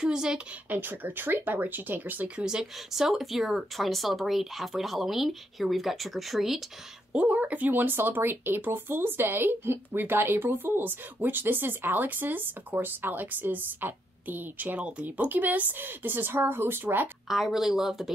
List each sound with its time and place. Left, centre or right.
0.0 s speech: centre
0.7 s speech: right
2.4 s speech: centre
7.1 s speech: right
17.3 s speech: centre